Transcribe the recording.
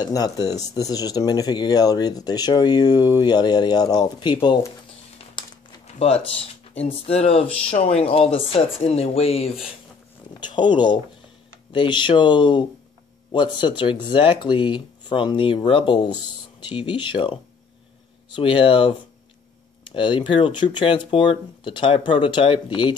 Not this. This is just a minifigure gallery that they show you, yada yada yada, all the people. But instead of showing all the sets in the wave in total, they show what sets are exactly from the Rebels TV show. So we have the Imperial Troop Transport, the TIE Prototype, the